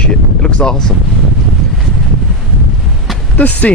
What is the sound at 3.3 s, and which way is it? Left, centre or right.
Speech, left.